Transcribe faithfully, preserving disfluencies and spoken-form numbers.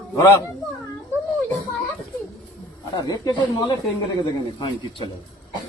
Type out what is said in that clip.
ধরা একটা রেড কেসের মালে টেঙ্গে রেখে দেখে নি ফাইন কিচ্ছু।